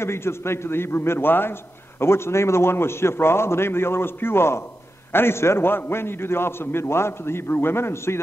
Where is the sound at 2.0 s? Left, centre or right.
Left.